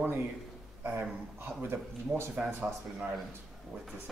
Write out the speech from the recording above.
Only with the most advanced hospital in Ireland with this.